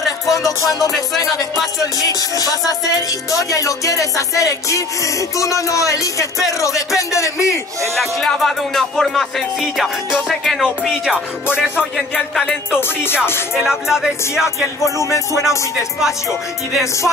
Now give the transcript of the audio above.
Respondo cuando me suena despacio el mic. Vas a hacer historia y lo quieres hacer aquí. Tú no nos eliges, perro, depende de mí. En la clava de una forma sencilla, yo sé que no pilla, por eso hoy en día el talento brilla. Él habla decía que el volumen suena muy despacio y despacio.